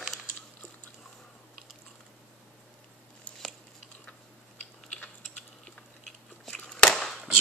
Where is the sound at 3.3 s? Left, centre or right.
Left.